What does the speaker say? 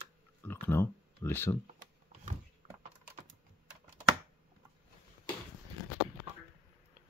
Look now, listen.